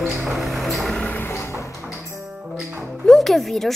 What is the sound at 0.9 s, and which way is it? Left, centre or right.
Music, left.